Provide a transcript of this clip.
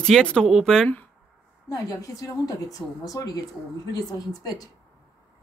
Ist die jetzt noch oben? Nein, die habe ich jetzt wieder runtergezogen. Was soll die jetzt oben? Ich will jetzt gleich ins Bett.